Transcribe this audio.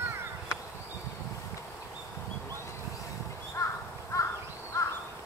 (no speech)